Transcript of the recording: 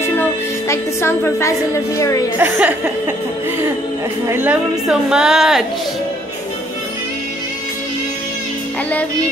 Like the song from Fast and the Furious. I love him so much. I love you.